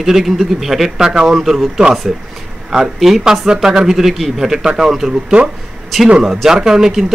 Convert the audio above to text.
ভিতরে কিন্তু কি ভ্যাটের টাকা অন্তর্ভুক্ত আছে, আর এই 5,000 টাকার ভিতরে কি ভ্যাটের টাকা অন্তর্ভুক্ত ছিল না, যার কারণে কিন্তু।